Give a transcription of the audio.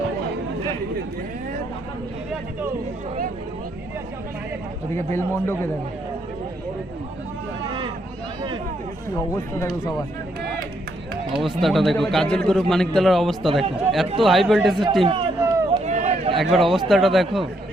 ওদিকে বেলমন্ডোকে দেখো, কি অবস্থা দেখো সবার। অবস্থাটা দেখো, কাজল গ্রুপ মানিকতলার অবস্থা দেখো, এত হাই ভোল্টেজের টিম, একবার অবস্থাটা দেখো।